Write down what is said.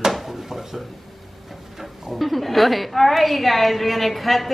45 seconds. Go ahead. All right, you guys, we're gonna cut